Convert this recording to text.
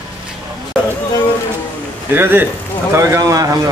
धीरजी, तपाईँ गाउँमा हाम्रो।